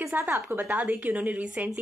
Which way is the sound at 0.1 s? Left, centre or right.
Right.